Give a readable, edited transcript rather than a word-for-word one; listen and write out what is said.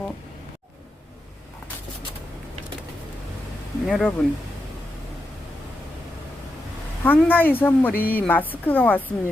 여러분, 한가위 선물이 마스크가 왔습니다.